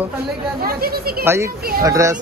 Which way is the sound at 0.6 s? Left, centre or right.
Right.